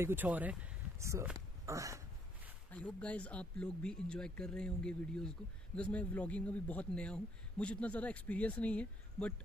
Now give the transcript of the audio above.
कुछ और है। सो I hope guys आप लोग भी इंजॉय कर रहे होंगे वीडियोस को, because मैं व्लॉगिंग में भी बहुत नया हूँ, मुझे उतना ज़्यादा एक्सपीरियंस नहीं है, बट।